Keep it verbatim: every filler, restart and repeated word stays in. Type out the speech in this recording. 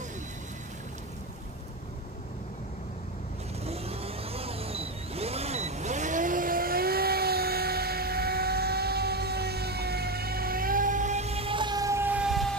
(no speech)